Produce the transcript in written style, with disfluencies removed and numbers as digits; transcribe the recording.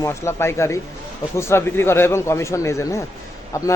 মশলা পাইকারি ও খুচরা বিক্রি করে এবং কমিশন নিয়ে যান। হ্যাঁ, আপনার।